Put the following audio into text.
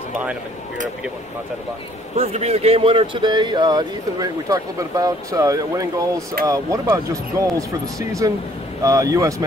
Behind him, and we were able to get one from outside the box. Proved to be the game winner today. Ethan, we talked a little bit about winning goals. What about just goals for the season? U.S.